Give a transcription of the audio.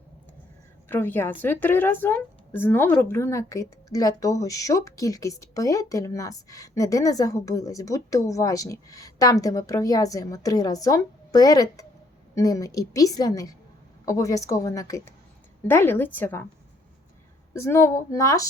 Пров'язую 3 разом, знов роблю накид, для того, щоб кількість петель в нас ніде не загубилась. Будьте уважні, там, де ми пров'язуємо 3 разом, перед ними і після них обов'язково накид. Далі лицьова. Знову наш